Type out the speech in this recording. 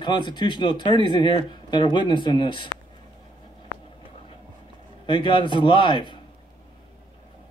Constitutional attorneys in here that are witnessing this. Thank God this is live.